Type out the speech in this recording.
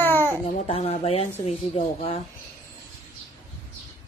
Tingnan mo, tama ba yan? Sumisigaw ka.